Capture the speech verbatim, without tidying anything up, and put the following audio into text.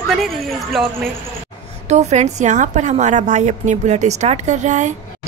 बने रहिए इस ब्लॉग में। तो फ्रेंड्स यहाँ पर हमारा भाई अपनी बुलेट स्टार्ट कर रहा है।